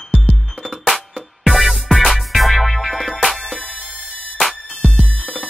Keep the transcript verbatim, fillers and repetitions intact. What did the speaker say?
(no speech)